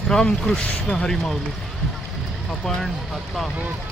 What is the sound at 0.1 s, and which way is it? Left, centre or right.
Speech, centre.